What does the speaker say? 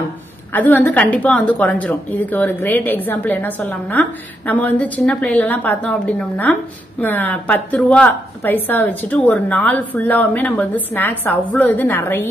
அது வந்து கண்டிப்பா வந்து குறைஞ்சிரும். இதுக்கு ஒரு கிரேட் எக்ஸாம்பிள் என்ன சொல்லலாம்னா, நம்ம வந்து சின்ன பிள்ளையில எல்லாம் பார்த்தோம் அப்படின்னோம்னா 10 ரூபா பைசா வச்சுட்டு ஒரு நாள் ஃபுல்லாவுமே நம்ம வந்து ஸ்நாக்ஸ் அவ்வளோ இது நிறைய.